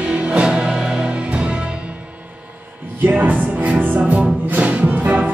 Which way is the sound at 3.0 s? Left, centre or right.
Right.